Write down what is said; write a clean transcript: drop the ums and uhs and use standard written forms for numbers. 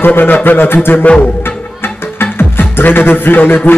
Comme un appel à tous tes mots. Traîner de fil en aiguille.